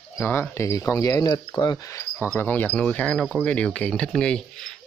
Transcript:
Đó, thì con dế nó có, hoặc là con vật nuôi khác nó có cái điều kiện thích nghi.